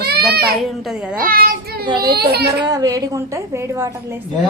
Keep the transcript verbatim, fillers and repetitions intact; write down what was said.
దాని పై ఉంటుంది కదా, అది తొందరగా వేడిగా ఉంటే వేడి వాటర్లు వేస్తే.